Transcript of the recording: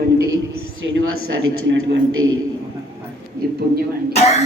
Srinivas sir ఇచ్చినటువంటి ఈ పుణ్యం అండి.